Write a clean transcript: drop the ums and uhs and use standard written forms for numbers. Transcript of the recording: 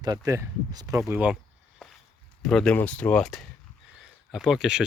Та де, спробую вам продемонструвати. А поки що.